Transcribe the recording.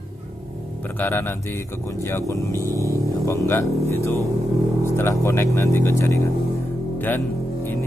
Perkara nanti kekunci akun Mi apa enggak itu setelah connect nanti ke jaringan. Dan ini.